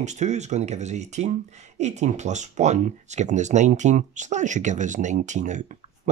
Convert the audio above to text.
Times 2 is going to give us 18. 18 plus 1 is giving us 19, so that should give us 19 out.